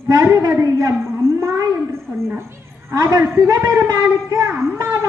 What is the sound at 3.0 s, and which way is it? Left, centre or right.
Speech, right.